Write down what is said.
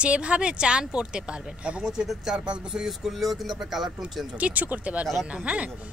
যেভাবে চান পড়তে পারবেন। এবং হচ্ছে এটা 4-5 বছর ইউজ করলেও কিন্তু আপনার colour tone change হবে না, কিচ্ছু করতে পারবেন না। হ্যাঁ।